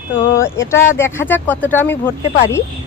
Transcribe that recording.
তো এটা দেখা যাক কতটা আমি ভরতে পারি।